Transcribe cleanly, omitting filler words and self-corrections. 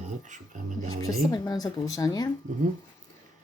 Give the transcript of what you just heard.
Tak, szukamy dalej. Musisz przesuwać, bo nam za duża, nie? Mhm.